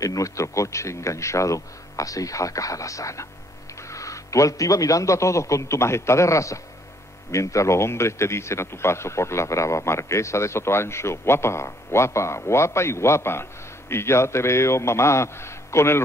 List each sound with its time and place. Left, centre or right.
0.0 s a man's voice: left